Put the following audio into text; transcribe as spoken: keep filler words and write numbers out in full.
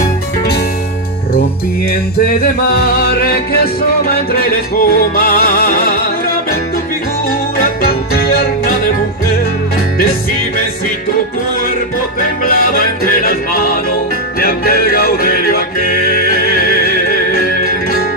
Rompiente de mar que asoma entre la espuma, muéstrame tu figura tan tierna de mujer. Decime si tu cuerpo temblaba entre las manos de aquel Gauderio aquel.